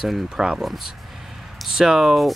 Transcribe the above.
Some problems. So